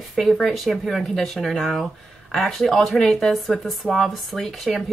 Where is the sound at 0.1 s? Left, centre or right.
Centre.